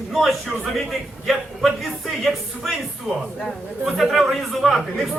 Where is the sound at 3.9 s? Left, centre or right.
Centre.